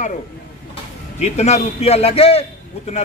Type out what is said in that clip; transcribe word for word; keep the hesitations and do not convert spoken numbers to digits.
मारो, जितना रुपया लगे उतना।